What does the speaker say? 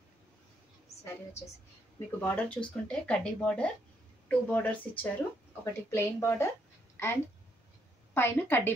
శారీ వచ్చేసి మీకు బార్డర్ చూసుకుంటే కడ్డీ బార్డర్, 2 బార్డర్స్ ఇచ్చారు. ఒకటి plain border and పైన కడ్డీ.